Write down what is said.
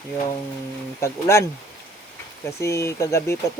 Yung tag-ulan. Kasi kagabi pa.